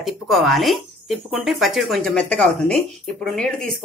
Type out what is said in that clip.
తిప్పుకోవాలి. తిప్పుకుంటే పచ్చడి కొంచెం మెత్తగా అవుతుంది. ఇప్పుడు నీళ్లు తీసుకు.